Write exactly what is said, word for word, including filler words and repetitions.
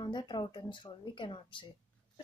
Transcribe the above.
On the Trouton's rule, we cannot say.